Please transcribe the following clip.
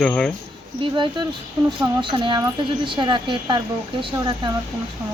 হয়? বিবাহিতর কোনো সমস্যা নেই, আমাকে যদি সে রাখে, তার বউকে সেও রাখে, আমার কোনো সমস্যা।